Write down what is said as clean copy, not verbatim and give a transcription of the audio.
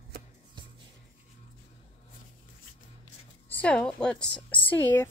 So let's see if